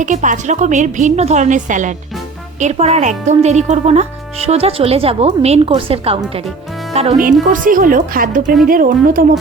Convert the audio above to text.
থেকে 5 রকমের ভিন্ন ধরনের স্যালাড। এরপর আর একদম দেরি করব না, সোজা চলে যাব মেন কোর্সের কাউন্টারে, কারণ মেন কোর্সই হলো খাদ্যপ্রেমীদের অন্যতম।